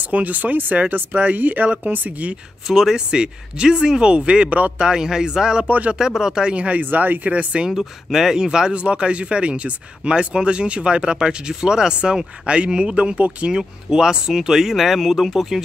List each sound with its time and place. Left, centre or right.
0.0 s speech: right
2.6 s speech: centre
3.1 s speech: right
4.5 s speech: right
4.7 s speech: centre
5.7 s speech: right
5.9 s speech: centre
6.5 s speech: right
7.2 s speech: right
7.8 s speech: centre; by 13.5 s right
13.5 s speech: centre